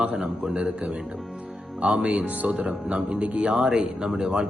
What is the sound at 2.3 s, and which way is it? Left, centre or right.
Speech, right.